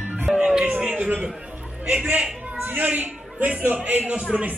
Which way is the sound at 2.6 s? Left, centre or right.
Right.